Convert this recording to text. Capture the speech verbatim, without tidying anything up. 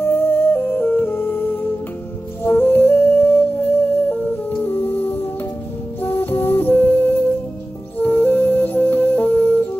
(no speech)